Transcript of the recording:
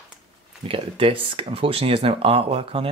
We get the disc. Unfortunately, there's no artwork on it.